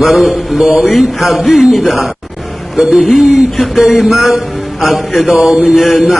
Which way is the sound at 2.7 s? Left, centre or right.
Centre.